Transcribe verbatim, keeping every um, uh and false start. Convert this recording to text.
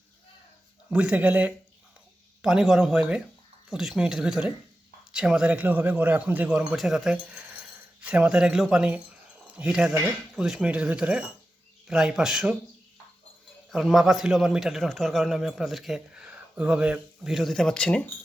বলতে গেলে পানি গরম হবে পঁচিশ মিনিটের ভিতরে, সেমাতে রাখলেও হবে। গরম এখন যে গরম পড়ছে তাতে সেমাতে রাখলেও পানি হিট হয়ে যাবে পঁচিশ মিনিটের ভিতরে প্রায় পাঁচশো। কারণ মাপা ছিল, আমার মিটারটা নষ্ট হওয়ার কারণে আমি আপনাদেরকে ওইভাবে ভিডিও দিতে পারছি না।